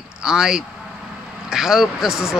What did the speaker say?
I hope this is a